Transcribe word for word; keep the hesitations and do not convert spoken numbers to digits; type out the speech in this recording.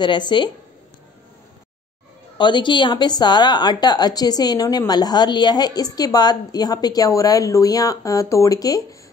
तरह से। और देखिए यहाँ पे सारा आटा अच्छे से इन्होंने मल्हार लिया है। इसके बाद यहाँ पे क्या हो रहा है, लोइयाँ तोड़ के।